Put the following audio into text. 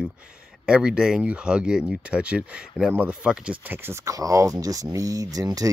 Every day, and you hug it and you touch it, and that motherfucker just takes his claws and just kneads into